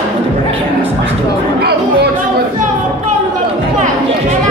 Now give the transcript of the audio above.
When the red cameras are still.